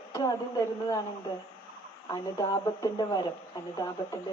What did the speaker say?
ഏറ്റവും ആദ്യം തരുന്നതാണെന്ത്? അനുതാപത്തിന്റെ വരം. അനുതാപത്തിന്റെ.